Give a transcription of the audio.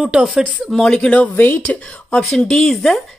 Root of its molecular weight. Option D is the